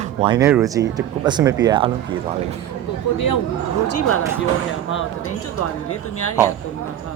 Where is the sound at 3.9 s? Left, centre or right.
Left.